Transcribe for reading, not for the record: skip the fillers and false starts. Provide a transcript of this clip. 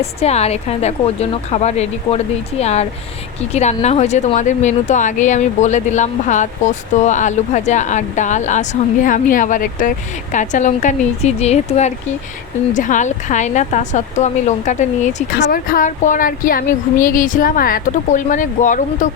এসছে। আর এখানে দেখো ওর জন্য খাবার রেডি করে দিয়েছি। আর কি কি রান্না হয়েছে তোমাদের মেনু তো আগেই আমি বলে দিলাম, ভাত, পোস্ত, আলু ভাজা আর ডাল। আর সঙ্গে আমি আবার একটা কাঁচা লঙ্কা নিয়েছি, যেহেতু আর কি ঝাল খায় না তা সত্ত্বেও আমি লঙ্কাটা নিয়েছি। খাবার খাওয়ার পর আর কি আমি ঘুমিয়ে গিয়েছিলাম। আর এতটা পরিমাণে গরম তো।